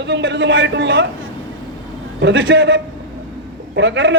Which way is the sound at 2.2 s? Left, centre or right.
Right.